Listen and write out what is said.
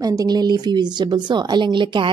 എന്തെങ്കിലും ലീഫി വെജിറ്റബിൾസോ അല്ലെങ്കിൽ